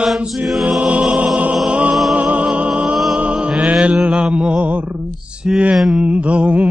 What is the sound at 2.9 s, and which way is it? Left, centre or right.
Music, centre.